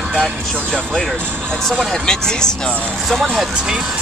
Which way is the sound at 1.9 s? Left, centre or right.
Centre.